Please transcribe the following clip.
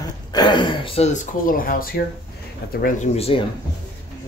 So this cool little house here at the Renton Museum.